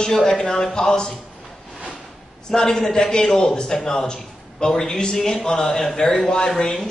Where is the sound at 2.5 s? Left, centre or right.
Centre.